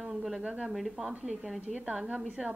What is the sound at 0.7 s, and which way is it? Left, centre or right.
Speech, centre.